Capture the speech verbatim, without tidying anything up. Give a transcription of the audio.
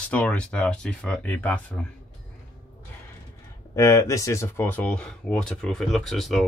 Storage there actually for a bathroom. Uh, this is of course all waterproof. It looks as though